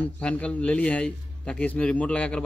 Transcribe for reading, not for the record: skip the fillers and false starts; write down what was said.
Fan का ले लिए है ताकि इसमें रिमोट लगाकर।